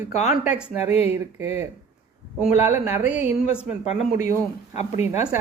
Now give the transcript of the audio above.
Contacts நிறைய இருக்குது, உங்களால் நிறைய இன்வெஸ்ட்மெண்ட் பண்ண முடியும் அப்படின்னா.